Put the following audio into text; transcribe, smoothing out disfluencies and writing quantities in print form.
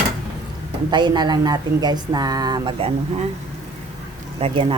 Antayin na lang natin guys na mag-ano ha. Lagyan.